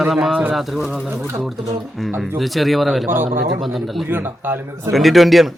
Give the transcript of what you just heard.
നമ്മ രാത്രി കൊടുക്കണം ഫുഡ് കൊടുത്തിട്ടാണ്. ഇത് ചെറിയ പറവല്ലേ, 12 12 അല്ലേ? 2020 ആണ്.